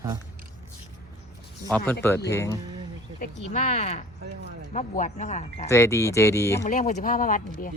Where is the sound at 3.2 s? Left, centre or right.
Left.